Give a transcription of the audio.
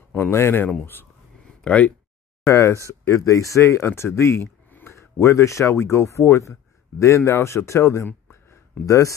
On land animals, right? Pass, if they say unto thee, whither shall we go forth? Then thou shalt tell them, thus.